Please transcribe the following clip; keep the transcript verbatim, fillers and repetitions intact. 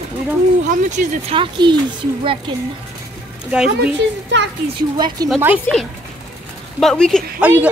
We don't. Ooh, how much is the Takis, you reckon? How Guys, we much is the Takis, you reckon, Mike? Let's go see. But we could. Are you?